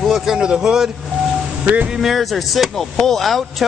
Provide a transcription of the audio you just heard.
Look under the hood. Rear view mirrors are signal pull out, tow.